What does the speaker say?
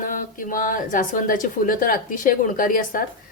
किंवा जास्वंदाची फुलं तर अतिशय गुणकारी असतात.